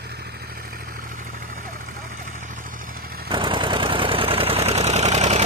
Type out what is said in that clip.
(no speech)